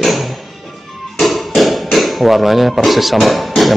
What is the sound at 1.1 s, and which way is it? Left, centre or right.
Hammer, centre.